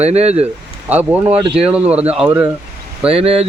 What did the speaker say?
Drainage അത് പൂർണ്ണമായിട്ട് ചെയ്യണമെന്ന് പറഞ്ഞ് അവർ ഡ്രൈനേജ്.